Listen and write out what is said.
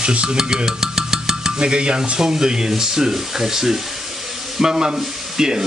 就是那个洋葱的颜色开始慢慢变。